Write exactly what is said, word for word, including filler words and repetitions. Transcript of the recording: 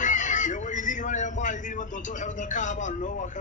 Iyo way idiin imanayaan, qolaa idiin iman doonto, waxay odhan ka habaan noo waa.